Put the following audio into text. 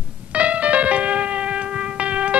(no speech)